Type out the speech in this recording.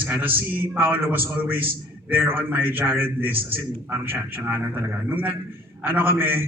Tapos si Paolo was always there on my Jared list. As in, parang siya nga lang talaga. Nung ano kami,